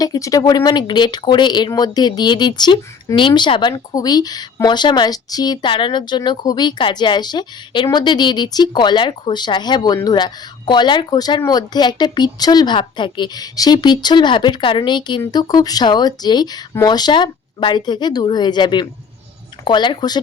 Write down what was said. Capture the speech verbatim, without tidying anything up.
কিছুটা পরিমাণে গ্রেট করে এর মধ্যে দিয়ে দিচ্ছি। নিম সাবান খুবই মশা মাছি তাড়ানোর জন্য খুবই কাজে আসে। এর মধ্যে দিয়ে দিচ্ছি কলার খোসা। হ্যাঁ বন্ধুরা, কলার খোসার মধ্যে একটা পিচ্ছল ভাব থাকে, সেই পিচ্ছল ভাবের কারণেই কিন্তু খুব সহজেই মশা বাড়ি থেকে দূর হয়ে যাবে। কলার খোসা।